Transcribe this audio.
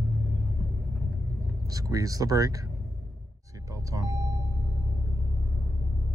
Squeeze the brake. Seatbelt on.